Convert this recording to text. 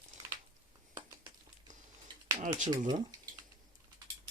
Açıldı.